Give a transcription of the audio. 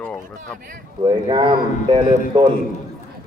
น้องนะครับ สวยงามแต่เริ่มต้น